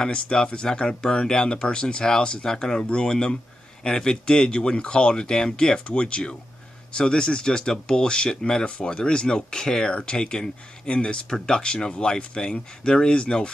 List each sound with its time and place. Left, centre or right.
0.0 s speech: centre